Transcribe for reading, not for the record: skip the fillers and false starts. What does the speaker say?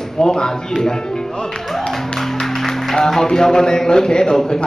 我牙醫嚟嘅。後邊有個靚女企喺度，佢。